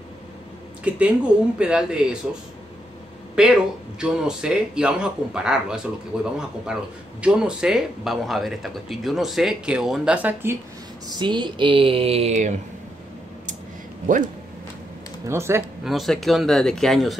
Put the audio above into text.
Que tengo un pedal de esos, pero yo no sé, y vamos a compararlo, eso es lo que voy, vamos a compararlo. Yo no sé, vamos a ver esta cuestión, yo no sé qué ondas aquí, si, bueno, no sé qué onda, de qué años.